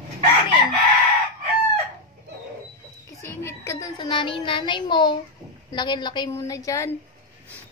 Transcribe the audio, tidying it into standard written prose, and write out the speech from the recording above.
Green. Kisingit ka dun sa nanay-nanay mo. Laki-laki mo na dyan.